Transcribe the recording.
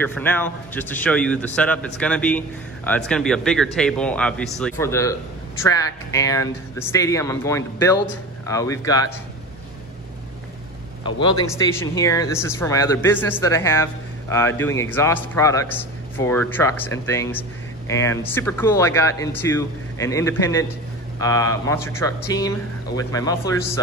Here for now, just to show you the setup it's gonna be. It's gonna be a bigger table, obviously, for the track and the stadium I'm going to build. We've got a welding station here. This is for my other business that I have, doing exhaust products for trucks and things. And super cool, I got into an independent monster truck team with my mufflers.